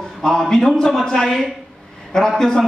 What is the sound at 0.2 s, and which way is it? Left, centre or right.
A man's voice, centre.